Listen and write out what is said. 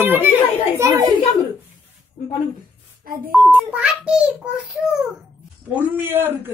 பாட்டி கொசு. பொறுமையா இருக்கு.